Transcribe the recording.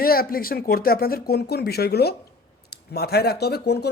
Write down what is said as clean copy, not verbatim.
application করতে আপনাদের কোন কোন বিষয়গুলো মাথায় রাখতে হবে, কোন কোন